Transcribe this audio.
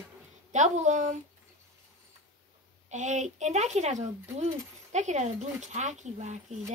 Double them. Hey, and that kid has a blue tacky wacky.